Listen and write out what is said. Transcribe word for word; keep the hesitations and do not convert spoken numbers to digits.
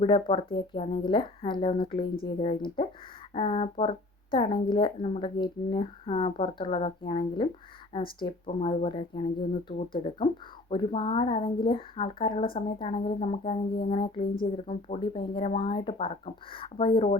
ഇവിടെ പുറത്തേക്കാണെങ്കിൽ എല്ലാം ഒന്ന് ക്ലീൻ ചെയ്ത് കഴിഞ്ഞിട്ട് പുറത്താണെങ്കിൽ നമ്മുടെ ഗേറ്റിന് പുറത്തുള്ളതൊക്കെ ആണെങ്കിലും സ്റ്റെപ്പും അതുപോലെയൊക്കെ ആണെങ്കിൽ ഒന്ന് തൂത്തെടുക്കും. ഒരുപാടാണെങ്കിൽ ആൾക്കാരുള്ള സമയത്താണെങ്കിൽ നമുക്കാണെങ്കിൽ എങ്ങനെ ക്ലീൻ ചെയ്തെടുക്കും, പൊടി ഭയങ്കരമായിട്ട് പറക്കും. അപ്പോൾ ഈ റോഡ്.